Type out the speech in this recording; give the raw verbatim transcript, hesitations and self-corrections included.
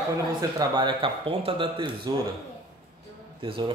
Quando você trabalha com a ponta da tesoura, tesoura.